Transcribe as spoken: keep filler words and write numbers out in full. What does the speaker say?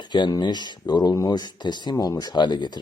Tükenmiş, yorulmuş, teslim olmuş hale getirir.